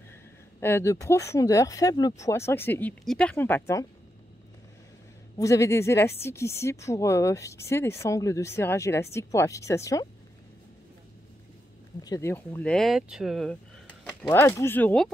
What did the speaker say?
De profondeur, faible poids. C'est vrai que c'est hyper compact, hein. Vous avez des élastiques ici pour fixer, des sangles de serrage élastique pour la fixation. Donc il y a des roulettes. Voilà, 12 € pour